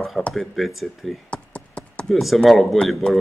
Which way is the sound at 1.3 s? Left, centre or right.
Centre.